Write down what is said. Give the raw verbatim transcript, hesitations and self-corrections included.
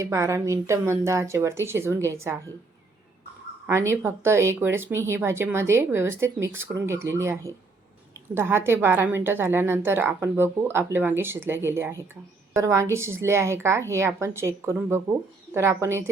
बारा मिनटं मंद आचेवरती शिजवून घ्यायचं आहे आणि फक्त एक वेळेस मी ही भाजीमध्ये व्यवस्थित मिक्स करून घेतलेली आहे. दहा ते बारा मिनटं झाल्यानंतर आपण बघू आपले वांगे शिजले गेले आहे का. तर वांगे शिजले आहे का हे आपण चेक करून बघू. तर आपण येथे.